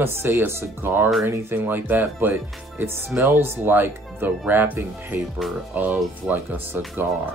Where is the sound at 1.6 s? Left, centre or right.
Right.